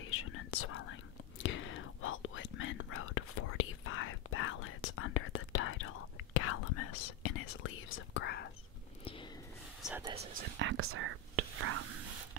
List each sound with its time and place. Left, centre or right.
0.0 s whispering: left
9.0 s a sound: centre
9.8 s whispering: centre
10.3 s whispering: right